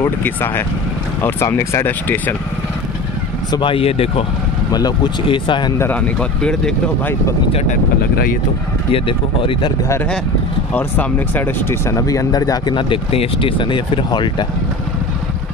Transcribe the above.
Road कैसा है और सामने की साइड स्टेशन। सो भाई ये देखो मतलब कुछ ऐसा है अंदर आने के बाद, पेड़ देख रहे हो भाई, बगीचा टाइप का लग रहा है ये तो, ये देखो। और इधर घर है और सामने की साइड स्टेशन। अभी अंदर जाके ना देखते हैं स्टेशन है या फिर हॉल्ट है।